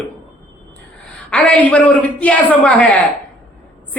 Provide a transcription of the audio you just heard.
ஆனால் இவர் ஒரு வித்தியாசமாக.